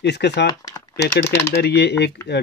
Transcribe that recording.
इसके साथ पैकेट के अंदर ये एक